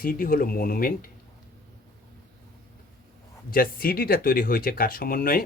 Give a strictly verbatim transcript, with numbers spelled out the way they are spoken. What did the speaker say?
CD হলো monument, যা সিডিটা তৈরি হয়েছে কার সমন্বয়ে?